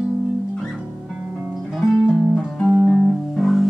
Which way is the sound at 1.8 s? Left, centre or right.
Centre.